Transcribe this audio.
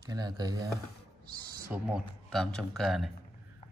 Cái là cái số 1 800K này.